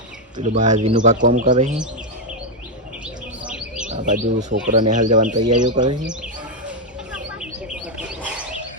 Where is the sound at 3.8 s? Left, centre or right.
Right.